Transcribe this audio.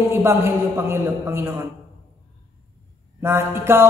Ebanghelyo, Panginoon. Na ikaw